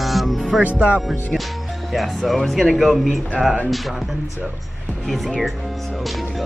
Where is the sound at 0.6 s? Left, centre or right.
Right.